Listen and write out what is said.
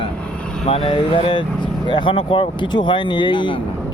মানে এইবারে এখনো কিছু হয়নি এই। না, না।